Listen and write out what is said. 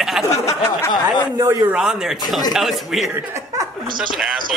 I didn't know you were on there, Dylan. That was weird. You're such an asshole.